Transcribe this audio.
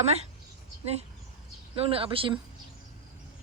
ไหม นี่ ลูกหนึ่งเอาไปชิม